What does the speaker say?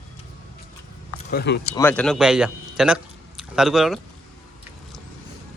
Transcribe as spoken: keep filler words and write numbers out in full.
અમારે જનકભાઈ આવી જા. જનક, ચાલુ કરવાનું.